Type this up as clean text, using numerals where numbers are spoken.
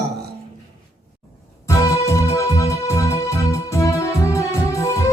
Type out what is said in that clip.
(no speech)